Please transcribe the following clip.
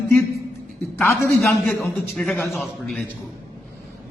তাড়াতাড়ি যান, গিয়ে অন্তত ছেলেটাকে আজ হসপিটালাইজ করুন।